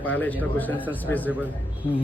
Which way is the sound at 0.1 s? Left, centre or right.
Centre.